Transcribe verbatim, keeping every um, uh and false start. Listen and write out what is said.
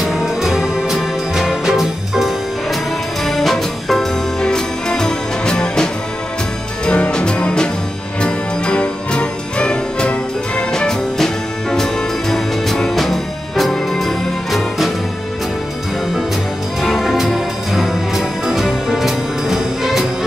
(no speech)